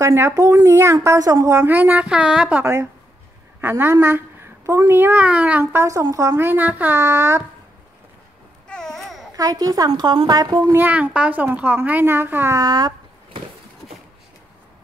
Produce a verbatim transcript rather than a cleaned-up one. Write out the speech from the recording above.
ก่อนเดี๋ยวพรุ่งนี้อ่างเปาส่งของให้นะคะบอกเลย หันหน้ามาพรุ่งนี้มาอ่างเปาส่งของให้นะครับ ใครที่สั่งของไปพรุ่งนี้อ่างเปาส่งของให้นะครับ